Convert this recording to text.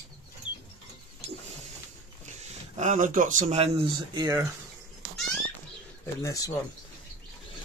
And I've got some hens here in this one.